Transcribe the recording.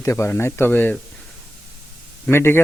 দিতে পারে নাই, তবে মেডিকেল।